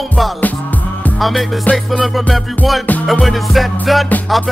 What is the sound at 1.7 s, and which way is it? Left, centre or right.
Music, left.